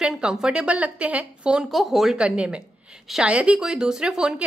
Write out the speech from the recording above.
And comfortable लगते हैं phone को होल्ड करने में। शायद ही कोई दूसरे फोन के।